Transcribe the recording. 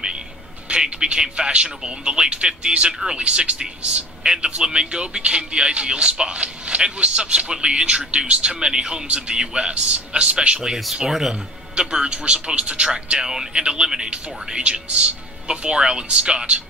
Pink became fashionable in the late 50s and early 60s, and the flamingo became the ideal spy, and was subsequently introduced to many homes in the U.S., especially in Florida. The birds were supposed to track down and eliminate foreign agents. Before Alan Scott,